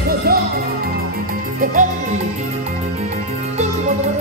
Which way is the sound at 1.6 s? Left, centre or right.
Right.